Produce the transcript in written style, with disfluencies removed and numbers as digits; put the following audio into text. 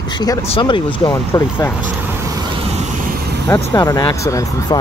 She had somebody was going pretty fast. That's not an accident from